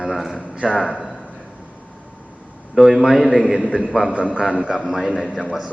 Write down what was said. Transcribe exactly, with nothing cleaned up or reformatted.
นาชาติ โดยไม้เล็งเห็นถึงความสำคัญกับไม้ในจังหวัด